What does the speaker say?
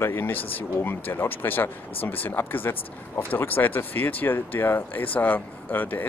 Ähnliches hier oben. Der Lautsprecher ist so ein bisschen abgesetzt. Auf der Rückseite fehlt hier der Acer